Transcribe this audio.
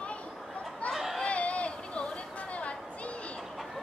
그래, 우리가 오랜만에 왔지?